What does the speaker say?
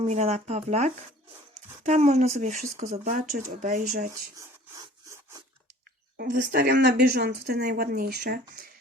Milena Pawlak. Tam można sobie wszystko zobaczyć, obejrzeć. Wystawiam na bieżąco te najładniejsze.